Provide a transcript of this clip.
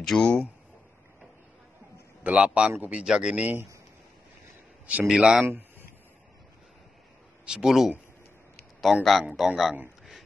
7, 8 kupijak ini, 9, 10 tongkang, tongkang.